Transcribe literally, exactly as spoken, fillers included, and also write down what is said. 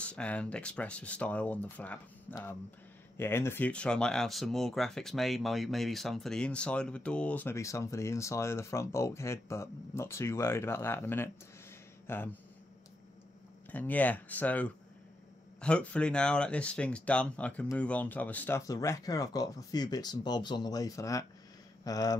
And expressive style on the flap. Um, yeah, in the future I might have some more graphics made, maybe some for the inside of the doors, maybe some for the inside of the front bulkhead, but not too worried about that at the minute. Um, and yeah, so hopefully now that this thing's done, I can move on to other stuff. The Wrecker, I've got a few bits and bobs on the way for that. Um,